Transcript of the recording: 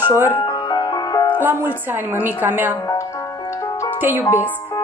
Ușor, la mulți ani, mămica mea, te iubesc.